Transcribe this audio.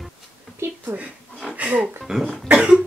People. Rock. 응?